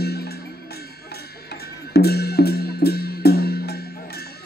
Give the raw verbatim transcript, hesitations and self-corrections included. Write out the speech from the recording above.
(no speech)